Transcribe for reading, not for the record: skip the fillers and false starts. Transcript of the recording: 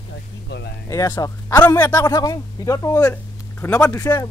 এয়া চাওক। আৰু মই এটা কথা কওঁ, ভিডিঅ'টো ধন্যবাদ দিছে।